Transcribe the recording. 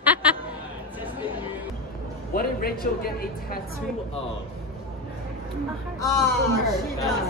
What did Rachel get a tattoo of? Oh, she does.